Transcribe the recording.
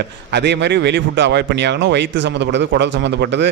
அதே மாதிரி வெளி ஃபுட்டை அவாய்ட் பண்ணியாகணும். வயிற்று சம்மந்தப்பட்டது, குடல் சம்மந்தப்பட்டது.